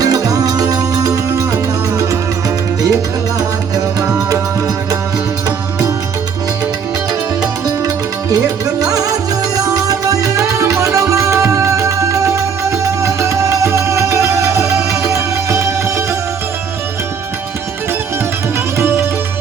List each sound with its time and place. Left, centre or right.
0.0 s music: right
7.9 s music: right
18.8 s music: right